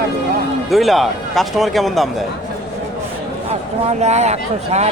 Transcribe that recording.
2 lakh. Customer কেমন দাম দেয়? কাস্টমার 160।